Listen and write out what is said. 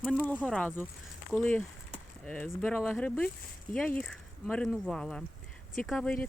Минулого разу, коли збирала гриби, я їх маринувала. Цікавий.